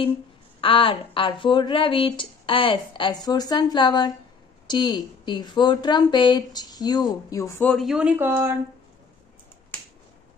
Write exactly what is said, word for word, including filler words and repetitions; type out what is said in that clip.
R, R for rabbit. S, S for sunflower. T, T for trumpet. U, U for unicorn.